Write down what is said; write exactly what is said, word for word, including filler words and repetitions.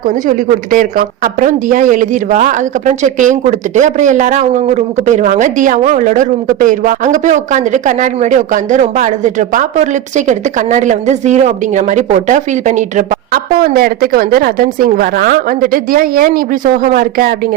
வந்து சொல்லி கொடுத்துட்டே இருக்கான். அப்புறம் தியா எழுதிடுவா. அதுக்கப்புறம் செக்கையும் கொடுத்துட்டு அப்புறம் எல்லாரும் அவங்கவுங்க ரூமுக்கு போயிருவாங்க. தியாவும் அவளோட ரூமுக்கு போயிருவா. அங்க போய் உட்காந்துட்டு கண்ணாடி முன்னாடி உட்காந்து ரொம்ப அழுதுட்டு இருப்பா. அப்போ ஒரு லிப்ஸ்டிக் எடுத்து கண்ணாடியில வந்து ஜீரோ அப்படிங்கிற மாதிரி போட்டு ஃபீல் பண்ணிட்டு இருப்பா. அப்போ அந்த இடத்துக்கு வந்து ரதன் சிங் வரான். வந்துட்டு தியா ஏன் நீ இப்படி சோகமா இருக்க அப்படிங்கிற.